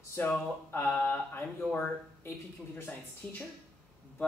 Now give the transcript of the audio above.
So I'm your AP Computer Science teacher, but